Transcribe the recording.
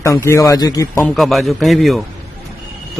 टंकी का बाजू की पंप का बाजू कहीं भी हो।